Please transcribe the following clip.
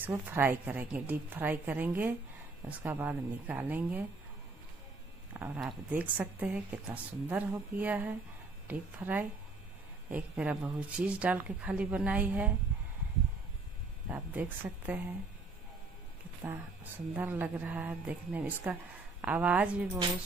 इसको फ्राई करेंगे, deep fry करेंगे, उसका बाद निकालेंगे। और आप देख सकते हैं कितना सुंदर हो गया है डीप फ्राई। एक मेरा बहुत चीज़ डाल के खाली बनाई है। आप देख सकते हैं कितना सुंदर लग रहा है देखने में। इसका आवाज़ भी बहुत।